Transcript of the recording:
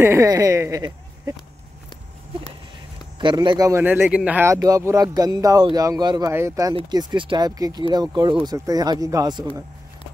करने का मन है लेकिन नहाया धोआ पूरा गंदा हो जाऊंगा। और भाई पता नहीं किस किस टाइप के कीड़े मकोड़े हो सकते हैं यहाँ की घासों में।